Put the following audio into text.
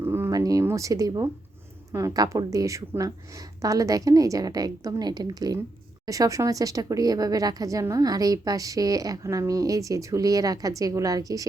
মানে মুছে দিব কাপড় দিয়ে শুকনা। তাহলে দেখেন এই জায়গাটা একদম net and clean. সবসময় চেষ্টা করি এভাবে রাখার জন্য। আর এই পাশে এখন আমি এই যে ঝুলিয়ে রাখা যেগুলো আর কি,